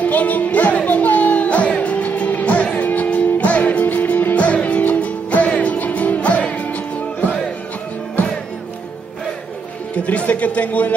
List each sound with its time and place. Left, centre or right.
0.0 s music: left
10.0 s a man's voice: left